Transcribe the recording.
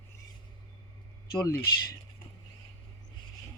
40।